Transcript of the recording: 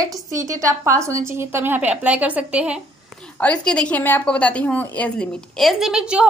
CTET आप पास होने चाहिए तब यहाँ पे अप्लाई कर सकते हैं। और इसके देखिए मैं आपको बताती हूँ एज लिमिट। जो